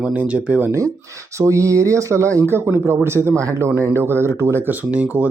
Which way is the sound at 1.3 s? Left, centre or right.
Right.